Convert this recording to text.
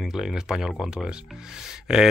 en español cuánto es.